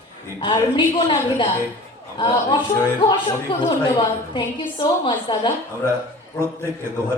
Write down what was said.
আর মৃগনাভিদা, অসংখ্য অসংখ্য ধন্যবাদ। Thank you so much দাদা। আমরা প্রত্যেককে দোহার।